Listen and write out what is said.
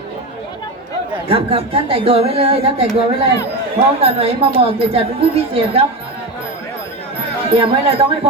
ครับครับท่านแต่งตัวไว้เลยท่านแต่งตัวไว้เลยพร้อมกันไหมมาบอกจะจัดเป็นผู้พิเศษครับ เตรียมไว้เลยต้องให้